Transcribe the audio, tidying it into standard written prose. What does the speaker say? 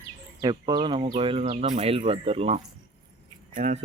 எப்போதும் நம்ம கோயிலுக்கு வந்தால் மயில் பார்த்துடலாம். ஏன்னா.